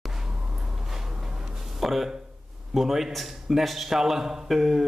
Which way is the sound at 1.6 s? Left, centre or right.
Centre.